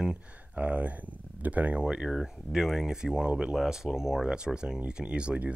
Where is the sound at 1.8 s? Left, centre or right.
Centre.